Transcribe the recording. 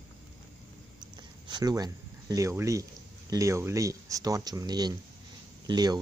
Fluent 流利流利ស្ទាត់ជំនាញ。流。